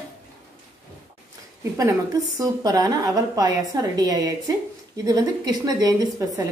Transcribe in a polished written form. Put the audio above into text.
இப்போ நமக்கு சூப்பரான அவல் பாயாசம் ரெடி ஆயாச்சு. இது வந்து கிருஷ்ண ஜெயந்தி ஸ்பெஷல்.